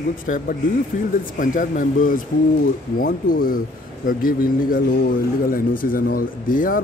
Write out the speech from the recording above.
Good step, but do you feel that panchayat members who want to give illegal NOCs and all, they are